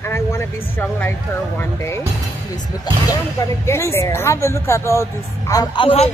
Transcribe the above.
And I want to be strong like her one day. Please look at I'm gonna get there. Please have a look at all this. I'm having.